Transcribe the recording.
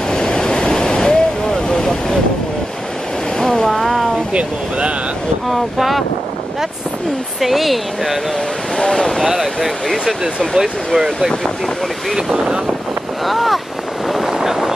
Sure, it goes up there somewhere. Oh wow. You can't go over that. Oh wow. That's insane. Yeah, I know. It's blowing up that, I think. But he said there's some places where it's like 15, 20 feet it goes up. Ah.